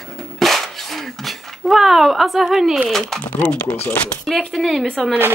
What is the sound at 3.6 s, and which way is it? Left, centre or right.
Speech, left.